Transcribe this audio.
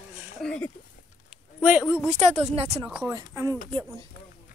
Wait, we still have those nets in our car. I'm gonna get one.